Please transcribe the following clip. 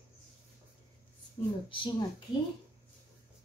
Minutinho aqui.